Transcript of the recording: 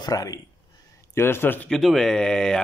Ferrari. Yo de estos, yo tuve.